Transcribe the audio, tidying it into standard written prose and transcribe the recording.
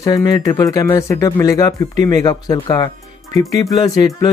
में triple camera setup मिलेगा 50 megapixel का, 50 + 8 +